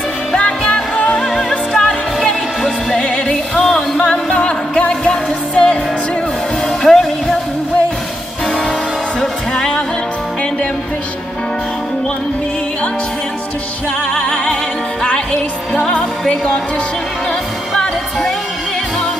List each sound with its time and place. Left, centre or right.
0.4 s music: left
1.8 s music: centre
3.0 s music: left
3.6 s music: centre
4.0 s music: left
5.1 s music: centre
6.9 s music: centre
9.2 s music: centre
14.1 s music: left
15.9 s music: left